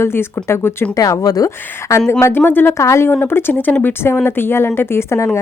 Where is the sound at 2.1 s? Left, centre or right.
Left.